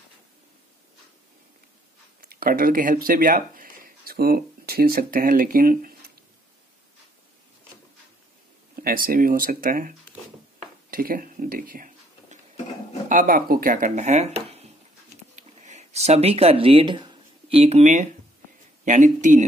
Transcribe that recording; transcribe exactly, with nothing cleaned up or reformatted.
Cutter के help से भी आप इसको छील सकते हैं, लेकिन ऐसे भी हो सकता है, ठीक है। देखिए अब आपको क्या करना है, सभी का रेड एक में यानी तीन।